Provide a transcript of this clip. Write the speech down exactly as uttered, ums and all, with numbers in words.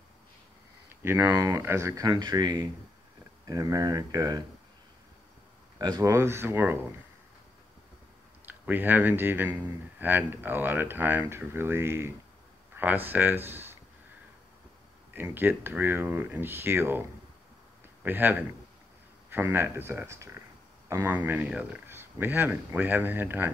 You know, as a country in America, as well as the world, we haven't even had a lot of time to really process and get through and heal. We haven't from that disaster, among many others. We haven't. We haven't had time.